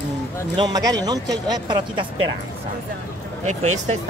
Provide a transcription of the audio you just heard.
Non, magari non ti, però ti dà speranza. Esatto. E questo è stato.